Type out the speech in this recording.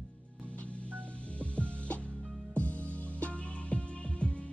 (no speech)